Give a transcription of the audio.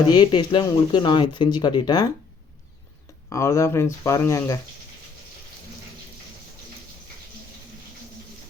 அதே டேஸ்ட்டில் உங்களுக்கு நான் செஞ்சு காட்டிட்டேன். அவ்வளோதான் ஃப்ரெண்ட்ஸ், பாருங்கள் அங்கே.